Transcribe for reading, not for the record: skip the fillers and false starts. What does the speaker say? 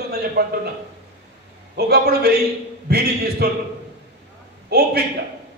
ఉందని చెప్పంటున్నా. ఒకప్పుడు 1000 బీడీ చేస్తున్నారు ఓపిక.